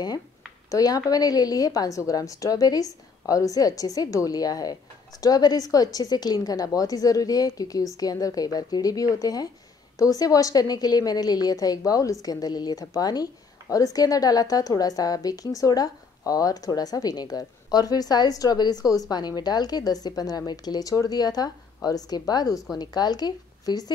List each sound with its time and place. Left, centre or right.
0.7 s a woman's voice: left